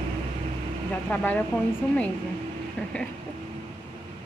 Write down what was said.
Já trabalha com isso mesmo.